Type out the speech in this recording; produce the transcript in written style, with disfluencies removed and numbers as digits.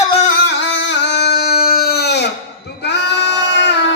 तुका.